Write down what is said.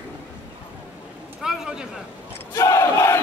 Czołem żołnierze!